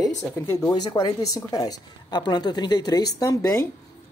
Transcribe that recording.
A 32 é R$ 45. A planta 33 também.